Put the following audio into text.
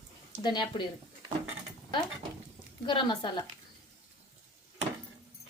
ಧನಿಯಾ ಪುಡಿ ರೀ, ಗರಂ ಮಸಾಲ.